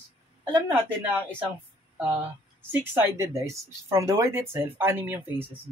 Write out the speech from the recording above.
Alam natin na ang isang six-sided dice, from the word itself, anim yung faces.